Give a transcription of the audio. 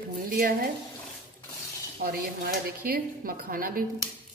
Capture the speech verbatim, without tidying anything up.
भून लिया है और ये हमारा देखिए मखाना भी।